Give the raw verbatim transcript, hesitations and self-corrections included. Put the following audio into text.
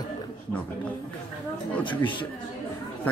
Nowy Targ. Oczywiście.